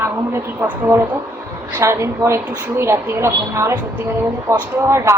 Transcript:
ঘুমলে কি কষ্ট বলো তো? সারাদিন পর একটু শুই, রাত্রিবেলা ঘুম না হলে সত্যি কথা বলতে কষ্ট হয়।